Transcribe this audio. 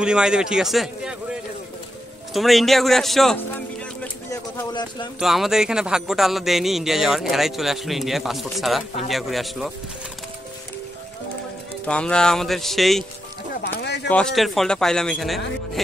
গুলি মারি দেবে, ঠিক আছে? তোমরা ইন্ডিয়া ঘুরে আসছো? তো আমাদের এখানে ভাগ্যটা আল্লাহ দেয়নি ইন্ডিয়া যাওয়ার, এরাই চলে আসলো ইন্ডিয়ায় পাসপোর্ট ছাড়া, ইন্ডিয়া ঘুরে আসলো। তো আমরা আমাদের সেই কষ্টের ফলটা পাইলাম এখানে।